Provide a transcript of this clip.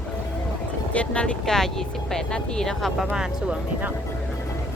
17 นาฬิกา 28 นาทีนะคะ ประมาณช่วงนี้เนาะ